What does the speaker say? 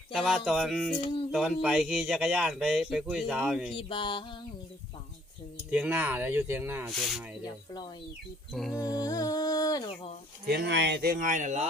แต่ว่าตอนไปขี่จักรยานไปคุยสาวนี่ พี่บ้างหรือเปล่าเธอ เถียงหน้าแล้วอยู่เถียงหน้าเถียงไห้ อย่า เด้ ปล่อยพี่เพ้อเนาะพอ เถียงไห้เถียงไห้น่ะหล